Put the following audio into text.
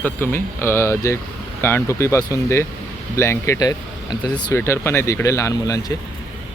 तर तुम्ही जे कानटोपीपासून ते ब्लँकेट आहेत आणि तसेच स्वेटर पण आहेत इकडे लहान मुलांचे.